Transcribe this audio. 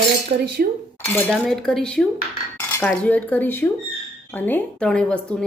Add કરીશું, બદામ add કરીશું, કાજુ એડ કરીશું અને ત્રણેય વસ્તુને.